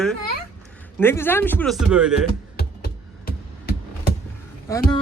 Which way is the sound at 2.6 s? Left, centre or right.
Left.